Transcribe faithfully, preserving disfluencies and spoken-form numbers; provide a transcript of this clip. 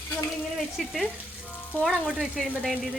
നമ്മളിങ്ങനെ വെച്ചിട്ട് ഫോൺ അങ്ങോട്ട് വെച്ച് കഴിയുമ്പോൾ വേണ്ടി ഇത്.